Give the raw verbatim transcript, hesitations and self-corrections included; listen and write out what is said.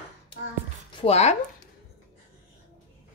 Poivre.